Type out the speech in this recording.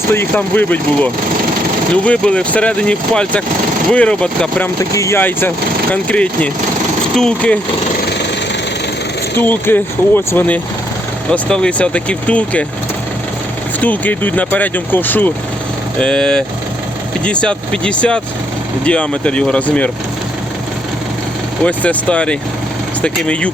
Їх там вибить було. Ну, вибили, всередині в пальцях выработка, прям такі яйця конкретні. Втулки. Втулки, ось вони. Осталися такі втулки. Втулки йдуть на передньому ковшу 50-50 діаметр його розмір. Ось це старі з такими.